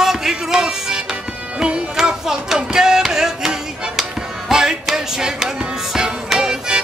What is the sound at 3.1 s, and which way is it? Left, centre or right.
Music, centre.